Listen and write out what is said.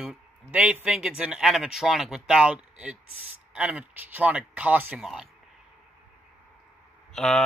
They think it's an animatronic without its animatronic costume on.